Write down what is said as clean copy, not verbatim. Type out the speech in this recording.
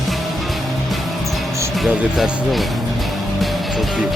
Işık biraz yetersiz ama çok iyi.